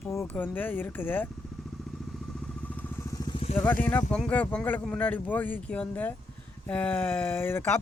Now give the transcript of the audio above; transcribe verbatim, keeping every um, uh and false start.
பூவுக்கு வந்து இருக்குது. இதை பார்த்திங்கன்னா பொங்கல் பொங்கலுக்கு முன்னாடி போகிக்கு வந்து இதை காப்பு.